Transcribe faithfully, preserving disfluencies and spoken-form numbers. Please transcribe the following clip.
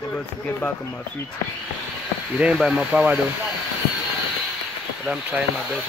Able to get back on my feet. It ain't by my power though, but I'm trying my best.